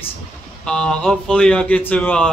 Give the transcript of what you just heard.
Hopefully I'll get to